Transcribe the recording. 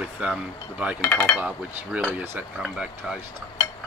With the bacon popper, which really is that comeback taste.